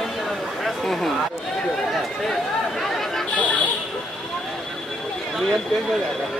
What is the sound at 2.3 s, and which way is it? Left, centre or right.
Chatter, centre.